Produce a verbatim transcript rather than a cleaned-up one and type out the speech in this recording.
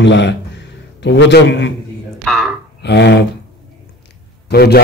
मामला है तो वो तो। हाँ। हाँ, तो।